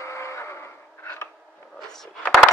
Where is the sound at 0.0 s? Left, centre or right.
Left.